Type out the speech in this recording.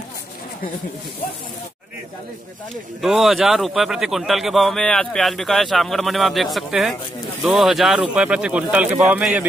2000 रुपए प्रति क्विंटल के भाव में आज प्याज बिका है शामगढ़ मंडी में। आप देख सकते हैं 2000 रुपए प्रति क्विंटल के भाव में ये।